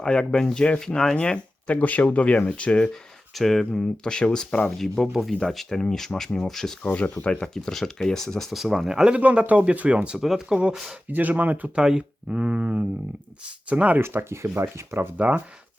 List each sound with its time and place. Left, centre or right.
0.0 s speech: centre
1.6 s speech: left
3.3 s speech: centre
3.7 s speech: centre
6.8 s speech: left
7.3 s speech: centre
9.0 s speech: right
10.2 s speech: centre
11.1 s speech: right
11.7 s speech: centre
14.0 s speech: right